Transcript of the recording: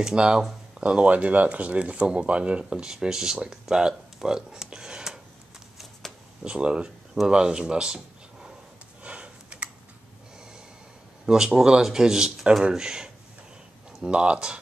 Now, I don't know why I do that, because I need to fill more binder empty spaces like that, but it's whatever. My binder's a mess. The most organized pages ever. Not.